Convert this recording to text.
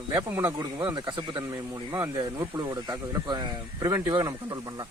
வேப்ப புண்ணாக்கு கொடுக்கும்போது அந்த கசப்பு தன்மை மூலியமா அந்த நூற்புழுவோட தாக்குதலை ப்ரிவென்டிவாக நம்ம கண்ட்ரோல் பண்ணலாம்.